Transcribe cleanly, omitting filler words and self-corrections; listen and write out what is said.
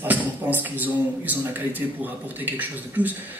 Parce qu'on pense qu'ils ont la qualité pour apporter quelque chose de plus.